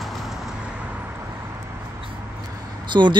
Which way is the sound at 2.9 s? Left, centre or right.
Right.